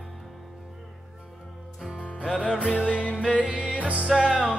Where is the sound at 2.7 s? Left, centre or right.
Right.